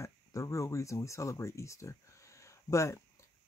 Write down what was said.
The real reason we celebrate Easter. But